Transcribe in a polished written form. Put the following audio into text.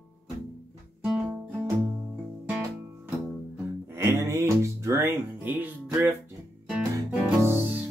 And he's dreaming, he's drifting, he's